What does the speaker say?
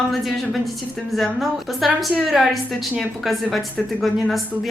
Mam nadzieję, że będziecie w tym ze mną. Postaram się realistycznie pokazywać te tygodnie na studiach.